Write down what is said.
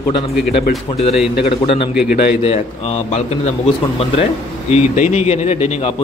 ಕೂಡ ನಮಗೆ ಗಿಡ ಬೆಳೆಸ್ಕೊಂಡಿದ್ದಾರೆ, ಹಿಂದೆಗಡೆ ಕೂಡ ನಮಗೆ ಗಿಡ ಇದೆ. ಬಾಲ್ಕನಿಂದ ಮುಗಿಸ್ಕೊಂಡು ಬಂದರೆ ಈ ಡೈನಿಂಗ್ ಏನಿದೆ, ಡೈನಿಂಗ್.